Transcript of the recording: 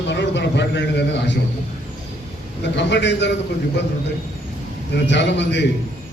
మనోడు మన పార్టీలో అనేది ఆశ ఉంటుంది. అలా కంబైన్ అయిన తర్వాత కొంచెం ఇబ్బందులు ఉంటాయి. నేను చాలామంది.